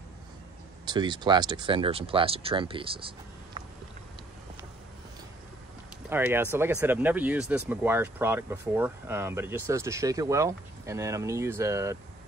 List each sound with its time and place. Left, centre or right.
0.8 s speech: centre
6.0 s speech: centre